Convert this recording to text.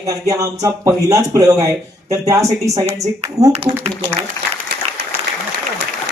कारण की हा आमचा पहिलाच प्रयोग आहे. तर त्यासाठी सगळ्यांचे खूप खूप धन्यवाद.